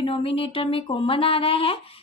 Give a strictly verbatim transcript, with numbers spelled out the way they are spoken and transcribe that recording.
Denominator में common आ रहा है।